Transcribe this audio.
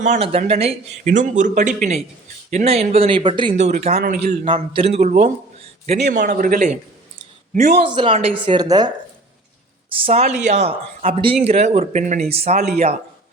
தண்டனை, இன்னும் ஒரு படிப்பினை என்ன என்பதனை பற்றி இந்த ஒரு காணொளியில் நாம் தெரிந்து கொள்வோம். கண்ணியமானவர்களே, நியூசிலாந்தை சேர்ந்த சாலியா அப்படிங்கிற ஒரு பெண்மணி, சாலியா.